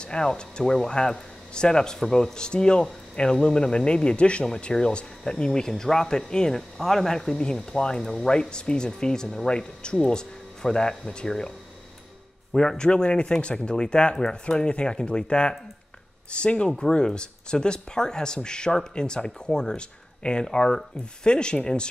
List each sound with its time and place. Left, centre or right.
0.0 s speech: centre
12.5 s speech: centre